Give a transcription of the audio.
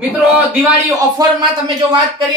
મિત્રો, દિવાળી ઓફરમાં તમે જો વાત કરીએ.